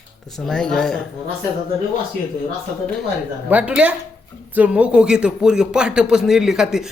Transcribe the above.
तसं नाही काय. रस्त्याचा तर लय वास येतोय, रस्ता तर लय भारी झाला. बाटुल्या चल मोको घेतो, पोरगी पहाटेपासून इडली खाते.